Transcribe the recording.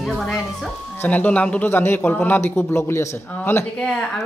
বনাই আনিছোঁ। চেনেলটোৰ নামটোতো জানেই, কল্পনা ডিকু ব্লগ বুলি আছে, হয়নে? গতিকে আৰু।